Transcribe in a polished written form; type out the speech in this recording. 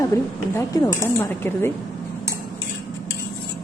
എല്ലാവരും ഉണ്ടാക്കി നോക്കാൻ മറക്കരുത്.